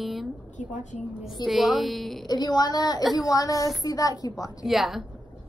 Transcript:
Keep watching. Stay. If you wanna see that, keep watching. Yeah.